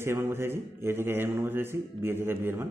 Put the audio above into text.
এর মান বসাইছি, এর জায়গায় এর মান বসাইছি, বি এর জায়গায় বি এর মান।